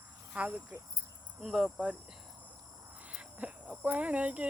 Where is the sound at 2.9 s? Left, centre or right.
Right.